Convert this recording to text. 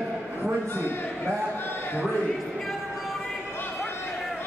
Quincy, mat 3.